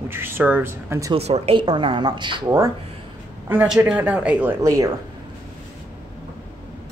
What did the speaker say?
Which serves until floor 8 or 9, I'm not sure. I'm gonna check it out later.